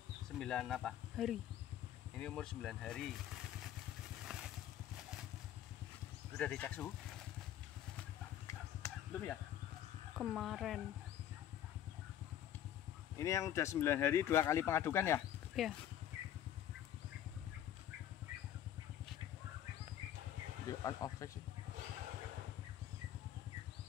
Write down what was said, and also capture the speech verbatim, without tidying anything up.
Sembilan apa? Hari. Ini umur sembilan hari. Sudah dicek suhu? Belum ya? Kemarin. Ini yang udah sembilan hari dua kali pengadukan ya? Iya. Di on off sih.